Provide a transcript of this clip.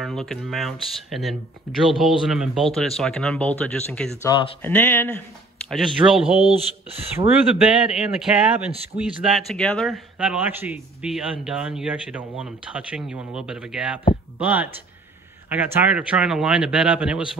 Looking mounts, and then drilled holes in them and bolted it so I can unbolt it just in case it's off. And then I just drilled holes through the bed and the cab and squeezed that together. That'll actually be undone. You actually don't want them touching. You want a little bit of a gap. But I got tired of trying to line the bed up and it was